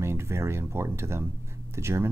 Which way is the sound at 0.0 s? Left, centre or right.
Right.